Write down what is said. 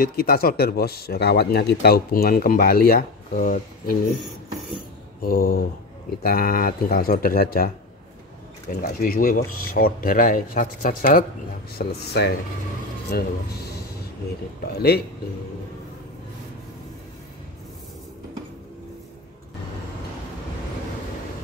Kita solder bos, kawatnya kita hubungkan kembali ya ke ini. Oh, kita tinggal solder saja. Biar nggak suwe-suwe bos, solder aja, sat sat sat, nah, selesai. Nah, bos, mirip toilet.